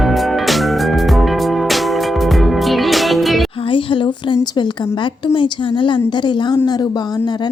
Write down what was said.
Hi hello friends, welcome back to my channel. అందరు ఎలా ఉన్నారు? బాగున్నారా?